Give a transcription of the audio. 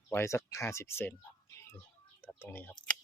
ไว้สัก50 เซนครับ ตัดตรงนี้ครับ